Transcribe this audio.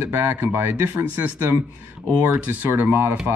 It back and buy a different system, or to sort of modify.